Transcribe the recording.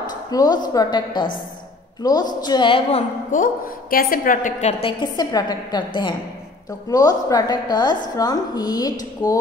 Clothes protect us. Clothes जो है वो हमको कैसे प्रोटेक्ट करते हैं, किससे प्रोटेक्ट करते हैं? तो clothes protect us from heat, cold.